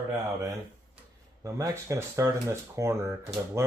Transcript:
Out in. Now I'm actually going to start in this corner because I've learned.